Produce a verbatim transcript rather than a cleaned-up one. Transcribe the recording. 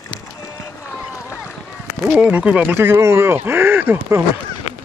오, 물고기 봐, 물고기 봐, 뭐야. 야, 야, 뭐야.